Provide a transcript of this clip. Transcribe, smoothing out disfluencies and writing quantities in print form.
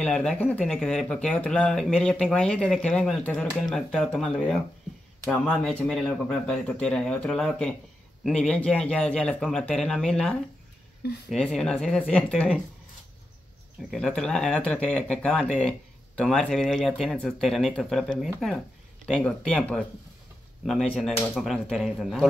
La verdad que no tiene que ser, porque otro lado, mire, yo tengo ahí desde que vengo en el tesoro que él me ha estado tomando video. Jamás me ha hecho, mire, le voy a comprar un pedacito de tierra. Y otro lado que ni bien ya les compra terreno a mí, nada. Y dice, uno así se siente, güey. Porque el otro lado, el otro que acaban de tomarse video ya tienen sus terrenitos propios, mire, pero tengo tiempo. No me echan de voy a comprar sus terrenitos, nada.